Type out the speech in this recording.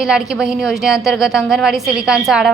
लाडकी बहीण योजनेअंतर्गत अंगणवाडी सेविकांचा आढावा.